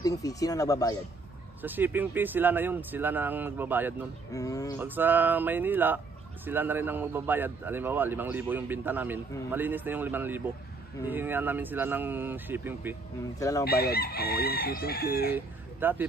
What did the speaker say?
Shipping fee, sino nagbabayad? Sa shipping fee, sila na yun. Sila na ang nagbabayad nun. Pag sa Maynila, sila na rin ang magbabayad. Halimbawa, 5,000 yung binta namin. Malinis na yung 5,000. Hihingian namin sila ng shipping fee. Sila na magbayad. Oo, yung shipping fee, dati.